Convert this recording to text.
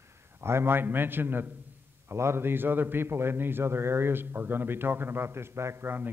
I might mention that a lot of these other people in these other areas are going to be talking about this background.